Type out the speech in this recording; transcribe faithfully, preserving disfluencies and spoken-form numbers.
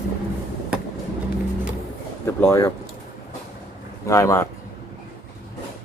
เรียบร้อยครับ ง่ายมาก